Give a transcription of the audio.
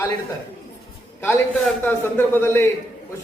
ಕಾಲಿಡ್ತಾರೆ. ಕಾಲಿಟ್ಟಂತ ಸಂದರ್ಭದಲ್ಲಿ.